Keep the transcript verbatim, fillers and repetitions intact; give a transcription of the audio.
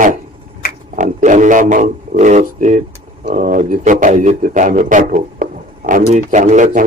नाही आणि त्यांना मग व्यवस्थित अं, जिथं पाहिजे तिथं आम्ही पाठवू. आम्ही चांगल्या चांगल्या.